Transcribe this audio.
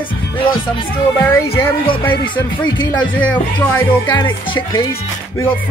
We got some strawberries, yeah, we got maybe some 3 kilos here of dried organic chickpeas. We got